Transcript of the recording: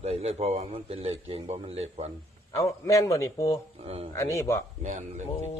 ได้เลย เพราะว่ามันเป็นเลขเก่ง บ่แม่นเลขฝัน เอา แม่นบ่นี่ปู่ เออ อันนี้บ่ แม่น เลขที่